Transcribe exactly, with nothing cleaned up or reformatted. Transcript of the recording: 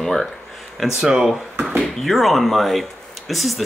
Work. And so you're on my, this is the